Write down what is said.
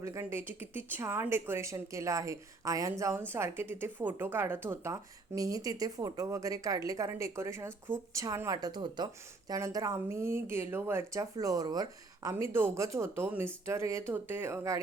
Republican डेची किती छान डेकोरेशन केलं आहे. आयान जाऊन सारखे तिथे फोटो काढत होता. मीही तिथे फोटो वगैरे काढले, कारण डेकोरेशनच खूप छान वाटत होतं. त्यानंतर आम्ही गेलो वरच्या फ्लोअरवर. आम्ही दोघंच होतो, मिस्टर येत होते गाडी.